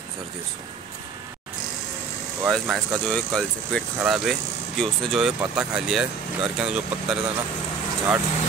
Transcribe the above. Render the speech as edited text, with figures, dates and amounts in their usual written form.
सर्दी उसको। तो गाइस मैक्स का जो है कल से पेट खराब है कि उसने जो है पत्ता खा लिया है, घर के अंदर जो पत्ता रहता है ना झाड़।